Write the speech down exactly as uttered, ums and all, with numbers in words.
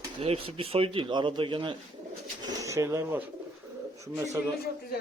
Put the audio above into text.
Hepsi bir soy değil. Arada gene şeyler var. Şu mesela Çok güzel.